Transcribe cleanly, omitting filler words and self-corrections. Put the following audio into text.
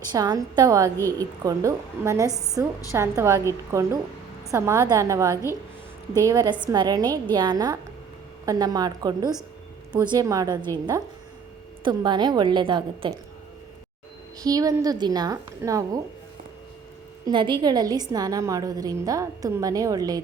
ಶಾಂತವಾಗಿ ಇದ್ಕೊಂಡು, ಮನಸ್ಸು ಶಾಂತವಾಗಿಟ್ಕೊಂಡು, ಸಮಾಧಾನವಾಗಿ ದೇವರ ಸ್ಮರಣೆ, ಧ್ಯಾನವನ್ನು ಮಾಡಿಕೊಂಡು ಪೂಜೆ ಮಾಡೋದ್ರಿಂದ ತುಂಬಾ ಒಳ್ಳೆಯದಾಗುತ್ತೆ. ಈ ಒಂದು ದಿನ ನಾವು ನದಿಗಳಲ್ಲಿ ಸ್ನಾನ ಮಾಡೋದ್ರಿಂದ ತುಂಬಾ ಒಳ್ಳೆಯದು.